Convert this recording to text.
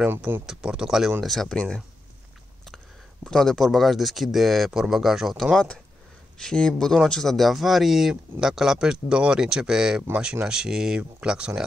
Un punct portocaliu unde se aprinde. Butonul de portbagaj deschide portbagajul automat și butonul acesta de avarii, dacă îl apeși de două ori, începe mașina și claxonează.